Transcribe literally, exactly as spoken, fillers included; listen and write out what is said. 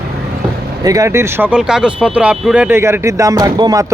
এই গাড়িটির সকল কাগজপত্র up to date. এই গাড়িটির দাম রাখবো মাত্র।